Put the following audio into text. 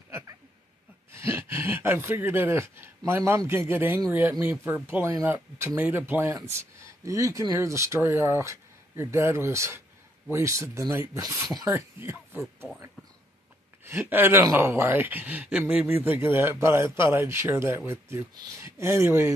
I figured that if my mom can get angry at me for pulling up tomato plants, you can hear the story how your dad was wasted the night before you were born. I don't know why it made me think of that, but I thought I'd share that with you. Anyway.